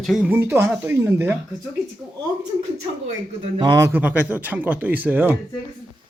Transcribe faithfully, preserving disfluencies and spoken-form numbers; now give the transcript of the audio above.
저기 문이 또 하나 또 있는데요. 그쪽에 지금 엄청 큰 창고가 있거든요. 아, 그 바깥에 또 창고가 또 있어요. 네, 제가.